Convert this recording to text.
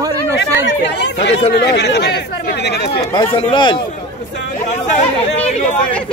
Saca el celular. ¿Qué tiene que decir? Baja el celular.